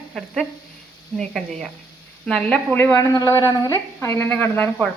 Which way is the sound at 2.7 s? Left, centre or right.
Left.